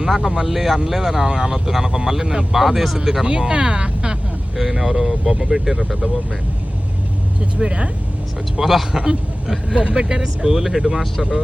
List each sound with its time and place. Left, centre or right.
0.1 s speech: centre
3.2 s speech: right
4.5 s speech: centre
7.6 s speech: right
8.5 s speech: centre
9.7 s speech: right
10.4 s speech: centre